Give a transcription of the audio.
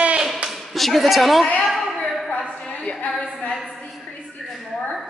Did she get the tunnel? I have a weird question. Yeah. Are his meds decreased even more?